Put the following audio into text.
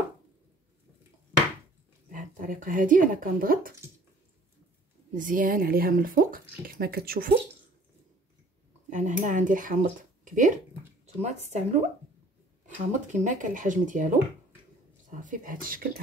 بهذه الطريقة هذه أنا كنضغط مزيان عليها من الفوق كيف ما كتشوفوا. أنا هنا عندي الحامض كبير، نتوما تستعملوا حامض كما كان الحجم ديالو. صافي بهذا الشكل.